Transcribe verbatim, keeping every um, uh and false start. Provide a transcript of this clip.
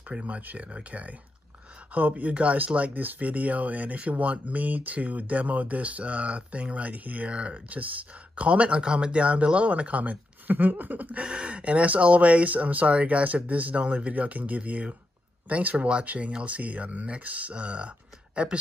Pretty much it. Okay. Hope you guys like this video, and if you want me to demo this uh, thing right here, just comment on comment down below on a comment. And as always, I'm sorry guys if this is the only video I can give you. Thanks for watching. I'll see you on the next uh, episode.